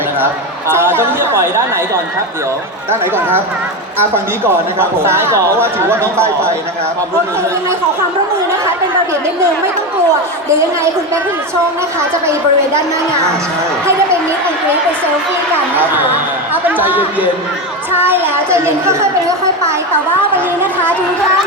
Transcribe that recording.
ครับ เจ้าหน้าที่จะปล่อยด้านไหนก่อนครับเดี๋ยว ด้านไหนก่อนครับฝั่งนี้ก่อนนะครับผม ฝั่งซ้ายก่อน เพราะว่าถือว่ามีป้ายไฟนะครับ ความร่วมมือ โอเคยังไงขอความร่วมมือนะคะ เป็นระเบียบนิดนึงไม่ต้องกลัว เดี๋ยวยังไงคุณเป๊กผลิตโชคนะคะ จะไปบริเวณด้านหน้างาน ใช่ ให้ได้ไป meet and greet ไปเซลฟี่กันนะคะเอาเป็นว่า ใจเย็น ใช่แล้วใจเย็นค่อยๆไปค่อยๆไป แต่ว่าวันนี้นะคะทุกท่าน